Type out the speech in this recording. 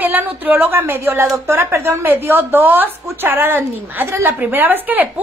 La nutrióloga me dio, la doctora, perdón, me dio 2 cucharadas. Mi madre, es la primera vez que le